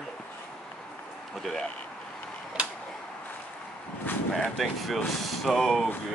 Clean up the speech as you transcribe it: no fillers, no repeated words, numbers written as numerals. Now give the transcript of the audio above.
Look at that. Man, that thing feels so good.